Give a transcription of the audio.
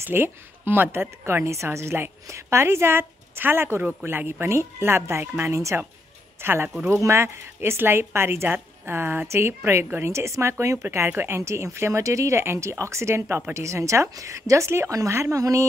यसले मद्दत गर्नेछ हजुरलाई। पारिजात छालाको रोगको लागि पनि लाभदायक मानिन्छ। छालाको रोगमा यसलाई पारिजात चाहिँ प्रयोग गरिन्छ। यसमा कैयौँ प्रकारको एन्टी इन्फ्लेमेटरी र एन्टिअक्सिडेन्ट प्रपर्टिज हुन्छ, जसले अनुहारमा हुने।